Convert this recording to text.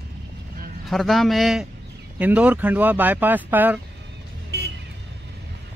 हरदा में इंदौर खंडवा बाईपास पर।